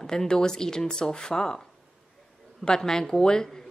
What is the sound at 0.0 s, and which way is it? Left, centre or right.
Speech, centre.